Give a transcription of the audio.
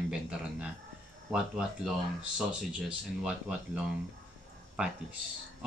Benta ron na Wat Wat Long sausages and Wat Wat Long patties.